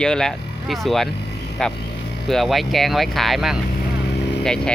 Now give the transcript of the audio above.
เยอะแล้วที่สวนครับเผื่อไว้แกงไว้ขายมั่ง แฉะ